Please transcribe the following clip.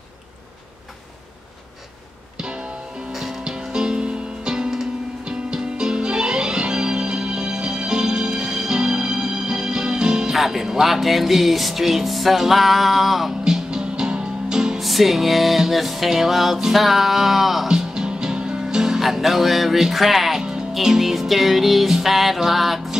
I've been walking these streets so long, singing the same old song. I know every crack in these dirty sidewalks.